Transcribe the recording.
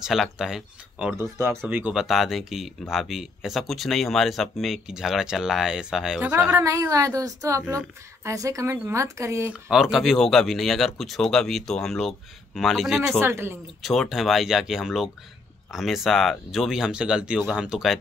अच्छा लगता है। और दोस्तों आप सभी को बता दें कि भाभी ऐसा कुछ नहीं हमारे सब में कि झगड़ा चल रहा है, ऐसा है वैसा है, झगड़ा वगड़ा नहीं हुआ है दोस्तों, आप लोग ऐसे कमेंट मत करिए। और कभी होगा भी नहीं। अगर कुछ होगा भी तो हम लोग मान लीजिए छोट लेंगे, छोट हैं भाई, जाके हम लोग हमेशा जो भी हमसे गलती होगा हम तो कहते।